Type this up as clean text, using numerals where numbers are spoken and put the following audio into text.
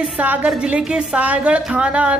सागर जिले के शाहगढ़ थाना।